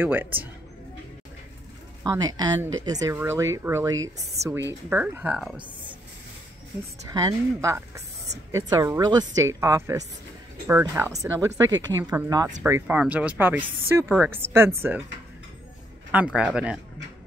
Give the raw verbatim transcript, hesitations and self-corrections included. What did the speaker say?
Do it. On the end is a really, really sweet birdhouse. He's ten bucks. It's a real estate office birdhouse, and it looks like it came from Knott's Berry Farms. It was probably super expensive. I'm grabbing it.